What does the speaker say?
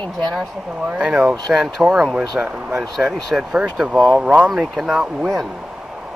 Generous with the word. I know Santorum was said. He said, first of all, Romney cannot win.